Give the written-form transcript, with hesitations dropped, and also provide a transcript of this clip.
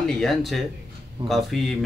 लिया इनसे काफ़ी।